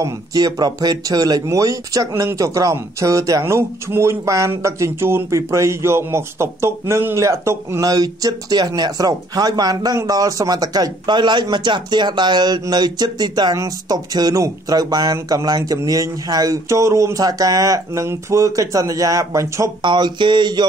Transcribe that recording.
ជាប្រភេទឈើលេខ1 ផ្ចឹកនិងចក្រម។ ឈើទាំងនោះឈ្មួញបានដឹកជញ្ជូនពីព្រៃយកមកស្តុកទុកនិងលាក់ទុកនៅជិតផ្ទះអ្នកស្រុក ហើយបានដឹងដល់សមត្ថកិច្ច។ ដោយឡែកម្ចាស់ផ្ទះដែលនៅជិតទីតាំងស្តុកឈើនោះ ត្រូវបានកម្លាំងជំនាញហៅចូលរួមសហការនិងធ្វើកិច្ចសន្យាបញ្ឈប់ឲ្យគេយ